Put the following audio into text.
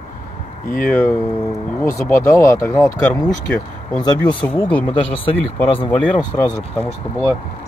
И его забодало, отогнал от кормушки. Он забился в угол, мы даже рассадили их по разным вольерам сразу же, потому что была.